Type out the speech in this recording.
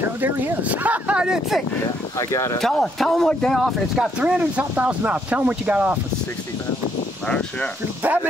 There he is. I didn't see. Yeah, I got it. Tell him what they offered. It's got 300,000 off. Tell him what you got offered. 60,000. Oh, shit. That